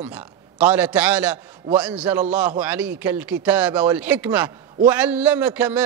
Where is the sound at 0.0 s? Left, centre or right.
Centre.